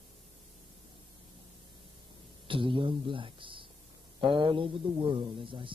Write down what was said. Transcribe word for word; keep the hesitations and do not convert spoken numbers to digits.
To the young blacks all over the world, as I